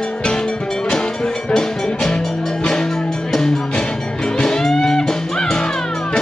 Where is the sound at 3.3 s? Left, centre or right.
Centre.